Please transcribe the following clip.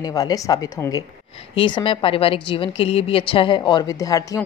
वाले साबित होंगे। ये समय पारिवारिक जीवन के लिए भी अच्छा है और विद्यार्थियों।